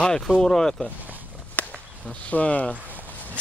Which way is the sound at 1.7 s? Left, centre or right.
Left.